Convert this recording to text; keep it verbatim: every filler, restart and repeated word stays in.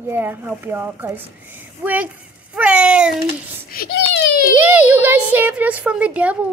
Yeah, help y'all, cause we're friends. Yeah, you guys saved us from the devil.